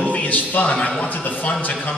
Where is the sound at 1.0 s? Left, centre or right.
Left.